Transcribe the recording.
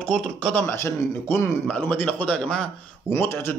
كرة القدم عشان نكون المعلومة دي ناخدها يا جماعة، ومتعة.